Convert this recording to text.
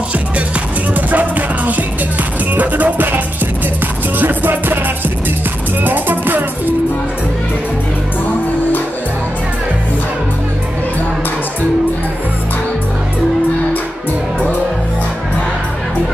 Shake that shit to the right. Jump down. Shake that shit to the right. Bend it back. Shake that shit to the right. Just like that. All my girls.